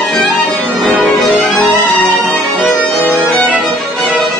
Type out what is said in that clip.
(no speech)